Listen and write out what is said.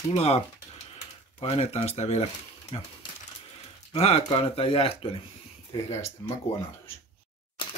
Sulaa. Painetaan sitä vielä ja vähän aikaa annetaan jäähtyä, niin tehdään sitten makuanalyysi.